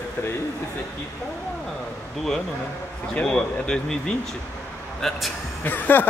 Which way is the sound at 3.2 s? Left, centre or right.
Centre.